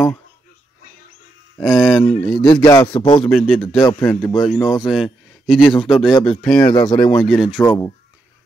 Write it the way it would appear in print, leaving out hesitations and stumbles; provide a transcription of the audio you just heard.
And this guy's supposed to be did the death penalty, but you know what I'm saying? He did some stuff to help his parents out so they wouldn't get in trouble.